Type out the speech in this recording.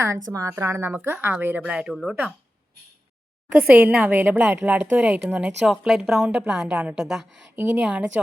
Plants മാത്രമാണ് നമുക്ക് available ആയിട്ടുള്ളൂ കേട്ടോ. നമുക്ക് സെയിലിന് അവൈലബിൾ ആയിട്ടുള്ള അടുത്തൊരു ഐറ്റം എന്ന് പറഞ്ഞാൽ ചോക്ലേറ്റ് ബ്രൗണിന്റെ പ്ലാന്റ് ആണ് കേട്ടോ. ഇതാ ഇങ്ങനെയാണ്.